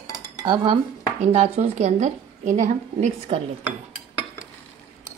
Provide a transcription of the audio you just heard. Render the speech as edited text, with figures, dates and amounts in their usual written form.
अब हम इन नाचोस के अंदर इन्हें हम मिक्स कर लेते हैं।